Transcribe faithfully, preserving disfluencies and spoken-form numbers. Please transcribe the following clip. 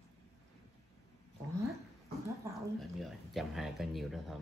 Ủa hết, hết rồi. Hết rồi, trăm hai có nhiều đó thôi.